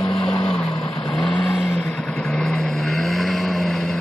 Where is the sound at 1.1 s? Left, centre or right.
Centre.